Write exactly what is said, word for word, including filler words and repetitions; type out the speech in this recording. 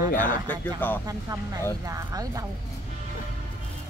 Dạ. Là trước cò. Thanh Phong này là ở đâu?